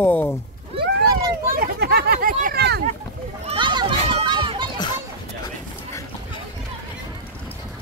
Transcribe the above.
Corran, corran, corran, corran. Vayan, vayan, vayan, vayan, vayan.